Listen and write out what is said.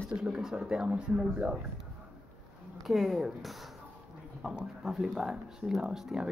Esto es lo que sorteamos en el blog. Que, vamos, va a flipar, sois la hostia.